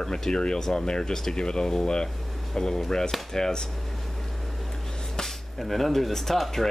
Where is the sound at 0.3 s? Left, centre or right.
Left.